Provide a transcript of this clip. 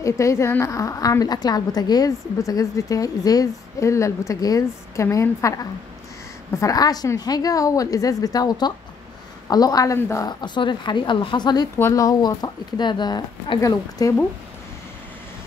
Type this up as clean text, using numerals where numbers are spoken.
ابتديت ان أنا اعمل اكل على البوتاجاز. البوتاجاز بتاعي ازاز، الا البوتاجاز كمان فرقع، ما فرقعش من حاجة، هو الازاز بتاعه طق، الله اعلم ده اثار الحريقه اللي حصلت ولا هو طق كده ده اجله وكتابه.